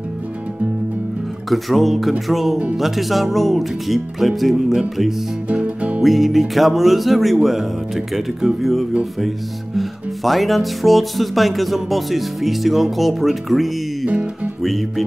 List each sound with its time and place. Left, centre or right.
1.5 s music: centre
5.5 s music: right
6.0 s music: centre
14.0 s music: right
14.6 s music: centre